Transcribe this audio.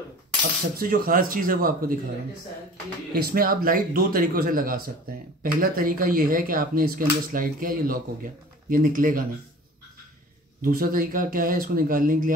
अब सबसे जो ख़ास चीज़ है वो आपको दिखा रहा हूँ। इसमें आप लाइट दो तरीक़ों से लगा सकते हैं। पहला तरीका ये है कि आपने इसके अंदर स्लाइड किया, ये लॉक हो गया, ये निकलेगा नहीं। दूसरा तरीका क्या है, इसको निकालने के लिए।